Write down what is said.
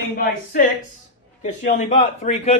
By 6, because she only bought 3 cookies.